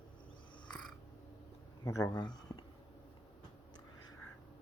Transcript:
Roja.